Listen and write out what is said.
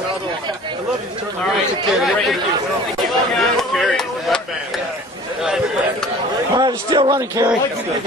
All right, it's still running, Kerry.